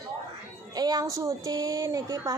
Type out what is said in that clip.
Eyang Suci niki.